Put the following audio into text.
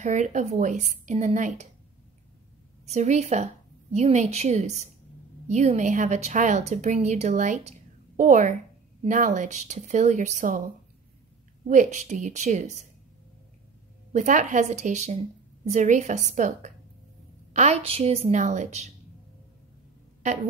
Heard a voice in the night. "Zarifa, you may choose. You may have a child to bring you delight, or knowledge to fill your soul. Which do you choose?" Without hesitation, Zarifa spoke. "I choose knowledge." At